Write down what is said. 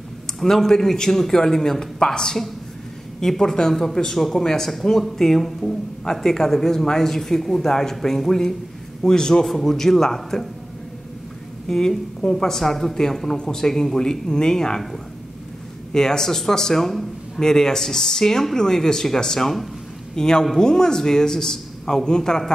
Não permitindo que o alimento passe e, portanto, a pessoa começa com o tempo a ter cada vez mais dificuldade para engolir, o esôfago dilata e, com o passar do tempo, não consegue engolir nem água. E essa situação merece sempre uma investigação, em algumas vezes algum tratamento.